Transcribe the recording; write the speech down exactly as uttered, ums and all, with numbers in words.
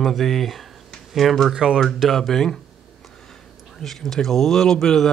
Some of the amber colored dubbing. We're just gonna take a little bit of that.